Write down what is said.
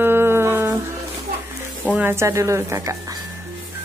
Mau ngaca dulu kakak.